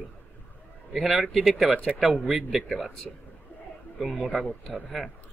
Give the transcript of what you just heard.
এখানে আমরা কি দেখতে পাচ্ছি? একটা উইক দেখতে পাচ্ছি। একটু মোটা করতে হবে, হ্যাঁ।